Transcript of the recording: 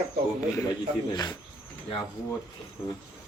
โอ้ มีแต่ใบ 20 เลยนะ อย่าพูด